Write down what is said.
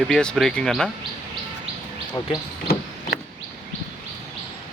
ABS braking అన్న. Okay.